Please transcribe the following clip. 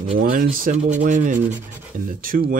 One symbol win and the two win.